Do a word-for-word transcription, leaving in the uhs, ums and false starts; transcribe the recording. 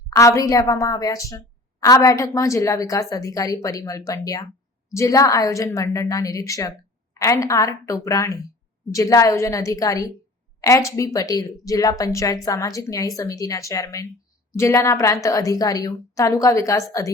આવરી લેવામાં આવ્યા છે. આ બેઠકમાં જિલ્લા વિકાસ અધિકારી પરિમલ પંડ્યા, જિલ્લા આયોજન મંડળના નિરીક્ષક એન આર ટોપરાણી, જિલ્લા આયોજન અધિકારી એચ બી પટેલ, જિલ્લા પંચાયત સામાજિક ન્યાય સમિતિના ચેરમેન, જિલ્લાના પ્રાંત અધિકારીઓ, તાલુકા વિકાસ અધિકારી.